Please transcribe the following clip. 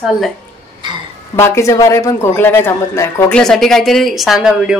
चाललंय. बाकीचं बरं आहे, पण खोकला काय थांबत नाही. खोकल्यासाठी काहीतरी सांगा व्हिडिओ.